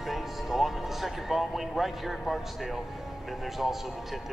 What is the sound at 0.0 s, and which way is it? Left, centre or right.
A man's voice, centre.